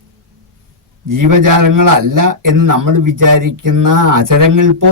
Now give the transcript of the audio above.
ജീവജാലങ്ങളല്ല എന്ന് നമ്മൾ വിചാരിക്കുന്ന അചരങ്ങൾ.